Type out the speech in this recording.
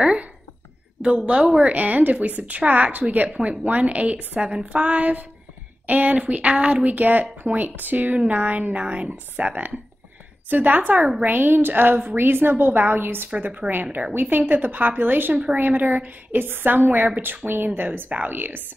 The lower end, if we subtract, we get 0.1875, and if we add, we get 0.2997. So that's our range of reasonable values for the parameter. We think that the population parameter is somewhere between those values.